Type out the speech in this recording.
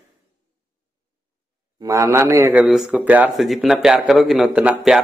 मारना नहीं है कभी उसको, प्यार से जितना प्यार करोगी ना उतना प्यार।